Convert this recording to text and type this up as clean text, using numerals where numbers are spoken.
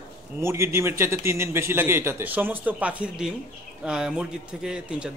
মুরগির ডিমের চাইতে 3 দিন বেশি লাগে এটাতে। সমস্ত পাখির ডিম মুরগির থেকে 3-4।